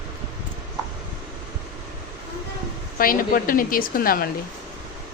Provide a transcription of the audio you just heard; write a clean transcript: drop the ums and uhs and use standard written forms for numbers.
పైన పొట్టుని తీసుకుందామండి.